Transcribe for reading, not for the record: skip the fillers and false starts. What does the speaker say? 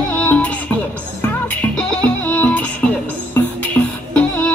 Hips. Hips.